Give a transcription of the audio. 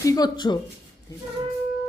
কি করছো?